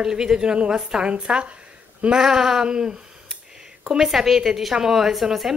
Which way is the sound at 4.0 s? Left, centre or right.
Centre.